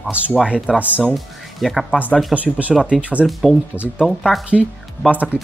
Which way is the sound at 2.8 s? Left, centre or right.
Right.